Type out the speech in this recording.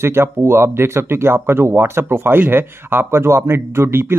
कि आप देख सकते हो कि आपका जो व्हाट्सएप प्रोफाइल है, आपका जो आपने जो डीपी।